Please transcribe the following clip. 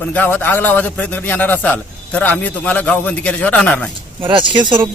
पण गावात आग लावायचा प्रयत्न येणार असाल तर आम्ही तुम्हाला गावबंदी केल्याशिवाय राहणार नाही. राजकीय स्वरूप.